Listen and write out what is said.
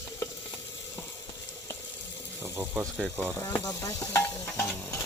So బొప్పాస్కాయ కూర. బొబ్బాయి.